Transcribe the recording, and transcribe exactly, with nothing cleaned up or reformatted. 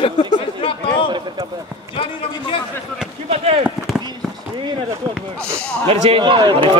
Merge.